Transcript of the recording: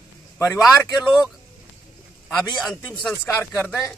परिवार के लोग अभी अंतिम संस्कार कर दें।